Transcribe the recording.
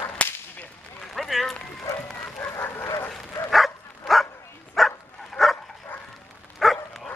Revere.